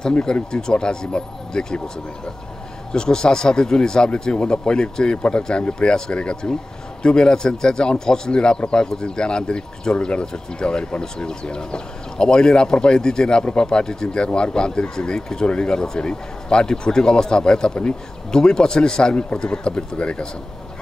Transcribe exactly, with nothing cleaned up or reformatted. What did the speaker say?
करिब तिन सौ अठासी मत देखिएको छ त्यहाँनिर। त्यसको साथसाथै जुन हिसाबले चाहिँ योभन्दा पहिले चाहिँ एकपटक चाहिँ हामीले प्रयास गरेका थियौँ, त्यो बेला चाहिँ त्यहाँ चाहिँ अनफर्चुनेटली राप्रपाको चाहिँ त्यहाँ आन्तरिक किचोरले गर्दाखेरि चाहिँ त्यो अगाडि बढ्न सकेको थिएन। अब अहिले राप्रपा यदि चाहिँ राप्रपा पार्टी चाहिँ त्यहाँ उहाँहरूको आन्तरिक चाहिँ किचोरले गर्दाखेरि पार्टी फुटेको अवस्था भए तापनि दुवै पक्षले सार्वजनिक प्रतिबद्धता व्यक्त गरेका छन्।